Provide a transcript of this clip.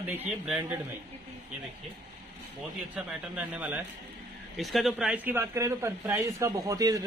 देखिए ब्रांडेड में, ये देखिए बहुत ही अच्छा पैटर्न रहने वाला है। इसका जो प्राइस की बात करें तो प्राइस इसका बहुत ही